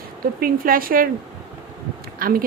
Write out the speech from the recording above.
তো পিঙ্ক ফ্ল্যাশের আমি।